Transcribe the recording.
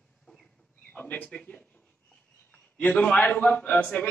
अब नेक्स्ट देखिए, ये दोनों ऐड होगा 7।